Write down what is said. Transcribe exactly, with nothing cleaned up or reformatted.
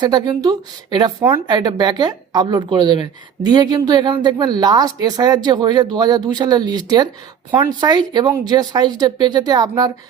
সেটা কিন্তু এটা ফ্রন্ট আর এটা ব্যাকে আপলোড করে দেবেন। দিয়ে কিন্তু এখানে দেখবেন লাস্ট এসআইআর যে হয়েছে দু হাজার দুই সালের লিস্টের ফন্ট সাইজ এবং যে সাইজটা পেজেতে আপনার।